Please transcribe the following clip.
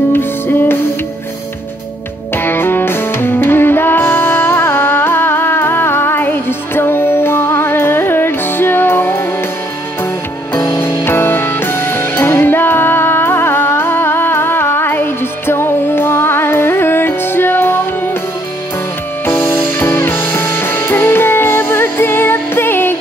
And I just don't wanna hurt you. And I just don't wanna hurt you. And never did I think.